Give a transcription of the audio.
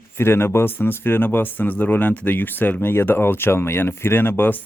Frene bastınız. Frene bastığınızda rolantide yükselme ya da alçalma. Yani frene.